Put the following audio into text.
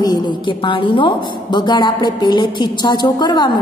નહીં, કે પાણીનો બગાડ આપણે પહેલેથી જ ઝાઝો કરવા.